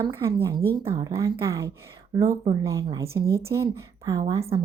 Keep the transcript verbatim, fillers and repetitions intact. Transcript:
ำคัญอย่างยิ่งต่อร่างกาย โรครุนแรงหลายชนิด เช่น ภาวะสม